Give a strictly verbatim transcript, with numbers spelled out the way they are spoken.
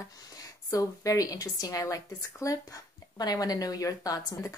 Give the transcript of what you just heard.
So very interesting. I like this clip, but I want to know your thoughts in the